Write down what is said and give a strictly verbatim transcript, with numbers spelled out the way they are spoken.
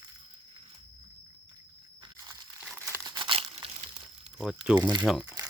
โอ้จูบมันพี่น้อง